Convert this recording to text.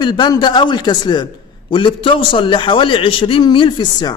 الباندا أو الكسلان، واللي بتوصل لحوالي 20 ميل في الساعة.